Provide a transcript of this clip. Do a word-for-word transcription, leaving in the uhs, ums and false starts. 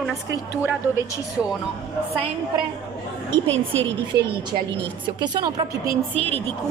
Una scrittura dove ci sono sempre i pensieri di Felice all'inizio, che sono proprio i pensieri di cui